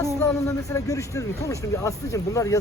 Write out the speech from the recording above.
Aslı Hanım'la mesela görüştünüz mü? Konuştum ya Aslı'cığım bunlar.